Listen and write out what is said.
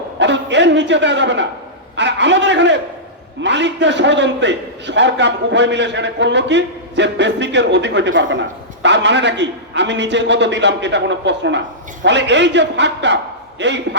অথচ এর নিচে দেওয়া যাবে না। আর আমাদের এখানে মালিকদের ষড়যন্ত্রে সরকার উভয় মিলে সেখানে করলো কি, যে বেসিকের অধিক হইতে পারবে না। তার মানেটা কি, আমি নিচে কত দিলাম এটা কোনো প্রশ্ন না। ফলে এই যে ফাঁকটা, এই।